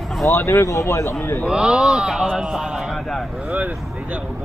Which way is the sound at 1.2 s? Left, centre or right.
Left.